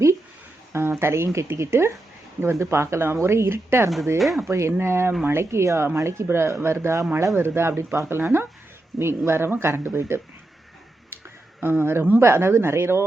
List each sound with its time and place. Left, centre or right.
0.7 s speech: right
4.2 s speech: centre
4.4 s speech: right
11.6 s speech: right